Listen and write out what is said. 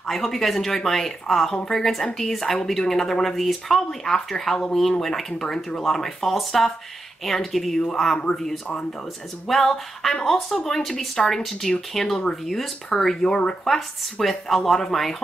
I hope you guys enjoyed my home fragrance empties. I will be doing another one of these probably after Halloween when I can burn through a lot of my fall stuff and give you reviews on those as well. I'm also going to be starting to do candle reviews per your requests with a lot of my home